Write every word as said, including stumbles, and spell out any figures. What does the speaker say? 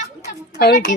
Thank you.